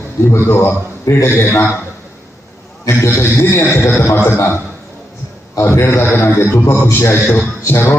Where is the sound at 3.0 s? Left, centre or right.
Left.